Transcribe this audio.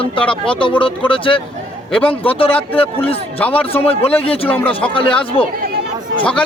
তারা পথ অবরোধ করেছে এবং গত রাত্রে পুলিশ যাওয়ার সময় বলে গিয়েছিল আমরা সকালে আসব। সকালে।